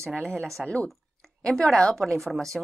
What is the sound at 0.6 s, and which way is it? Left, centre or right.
Speech, left.